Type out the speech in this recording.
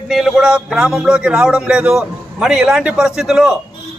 నీళ్లు కూడా గ్రామంలోకి రావడం లేదు. మరి ఇలాంటి పరిస్థితుల్లో